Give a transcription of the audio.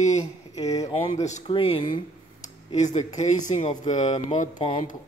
On the screen is the casing of the mud pump.